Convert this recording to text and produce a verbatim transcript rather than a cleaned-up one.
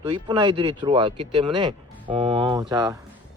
또 이쁜 아이들이 들어왔기 때문에 어, 자.